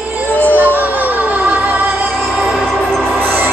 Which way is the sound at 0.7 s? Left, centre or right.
Right.